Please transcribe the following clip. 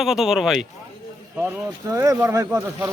কত বড় ভাই? সর্বোচ্চ এ বড় ভাই কত?